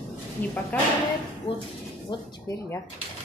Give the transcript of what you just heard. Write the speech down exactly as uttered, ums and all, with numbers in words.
Не показывает. Вот, вот теперь я.